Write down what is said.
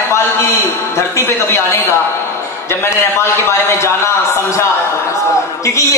नेपाल की धरती पे कभी आने का, जब मैंने नेपाल के बारे में जाना समझा, क्योंकि ये।